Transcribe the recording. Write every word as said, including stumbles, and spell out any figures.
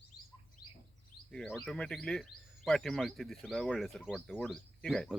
ठीक आहे. ऑटोमॅटिकली पाठीमागच्या दिशेला वळल्यासारखं वाटतं, वळू दे. ठीक आहे.